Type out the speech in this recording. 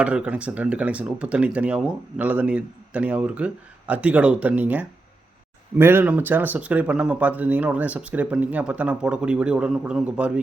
Water connection 2 connection, உப்பு தண்ணி தனியாகவும் நல்ல தண்ணி தனியாகவும் இருக்குது. அத்திக்கடவு தண்ணிங்க. மேலும் நம்ம சேனல் சப்ஸ்கிரைப் பண்ணாமல் பார்த்துட்டு இருந்தீங்கன்னா உடனே சப்ஸ்கிரைப் பண்ணிக்கங்க. அப்போ தான் நான் போடக்கூடிய வீடியோ உடனுக்குடன் உங்கள் பார்வை.